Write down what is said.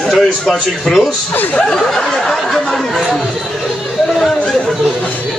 To jest Maciek Prus? Ale bardzo malutki.